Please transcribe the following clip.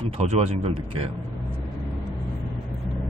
좀 더 좋아진 걸 느껴요.